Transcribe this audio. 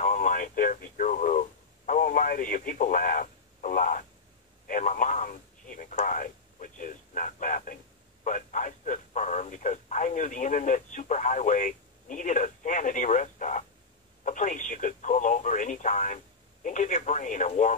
Online therapy guru. I won't lie to you, people laughed a lot. And my mom, she even cried, which is not laughing. But I stood firm because I knew the internet superhighway needed a sanity rest stop, a place you could pull over anytime and give your brain a warm